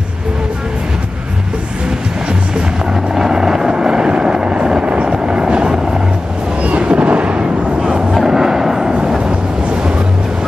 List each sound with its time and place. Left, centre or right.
3.2 s vehicle: centre
5.0 s helicopter: right
6.8 s a sound: right
8.3 s vehicle: centre